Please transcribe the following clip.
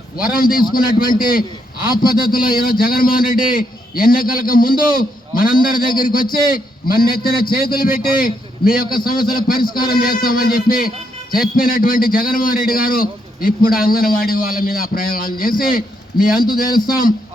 వరం తీసుకున్నటువంటి ఆ పద్ధతిలో ఈరోజు జగన్మోహన్ రెడ్డి ఎన్నికలకు ముందు మనందరి దగ్గరికి వచ్చి మన నెత్తిన చేతులు పెట్టి మీ యొక్క సమస్యల పరిష్కారం చేస్తామని చెప్పినటువంటి జగన్మోహన్ రెడ్డి గారు ఇప్పుడు అంగన్వాడీ వాళ్ళ మీద ప్రయోగాలు చేసి మీ అంతు తెలుస్తాం.